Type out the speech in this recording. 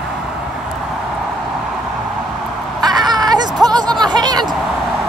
Ah, his paw's on my hand!